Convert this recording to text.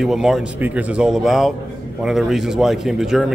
What Martin Speakers is all about. One of the reasons why I came to Germany.